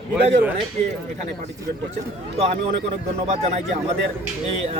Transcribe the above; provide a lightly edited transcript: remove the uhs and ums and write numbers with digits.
বিভাগের অনেকে এখানে পার্টিসিপেট করছেন। তো আমি অনেক অনেক ধন্যবাদ জানাই যে আমাদের এই।